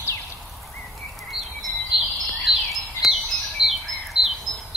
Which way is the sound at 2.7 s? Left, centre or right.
Centre.